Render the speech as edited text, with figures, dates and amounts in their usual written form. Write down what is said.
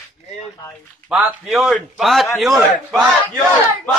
Pat Bjorn! Pat Yun! Pat Yun!